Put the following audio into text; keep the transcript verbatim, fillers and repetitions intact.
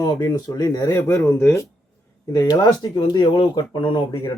அப்படின்னு சொல்லி நிறைய பேர் வந்து இந்த எலாஸ்டிக் வந்து எவ்வளவு கட் பண்ணணும் அப்படிங்கிற.